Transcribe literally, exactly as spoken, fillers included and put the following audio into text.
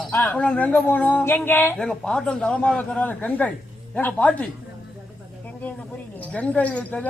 ஆ. இப்ப நம்ம எங்க போனோம்? எங்க? எங்க பாட்டன் தலைமாக இருக்கிறாரு கங்கை, எங்க பாட்டி. எங்க? என்ன புரியலையே. கங்கை. தெரியாது.